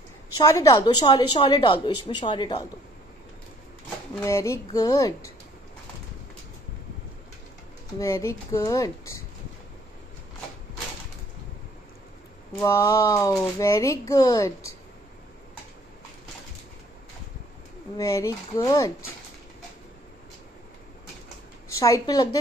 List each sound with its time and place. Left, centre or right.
0.4 s a child's voice: centre
4.1 s a child's voice: centre
8.0 s a child's voice: centre
12.5 s a child's voice: centre
17.9 s a child's voice: centre
21.6 s a woman's voice: centre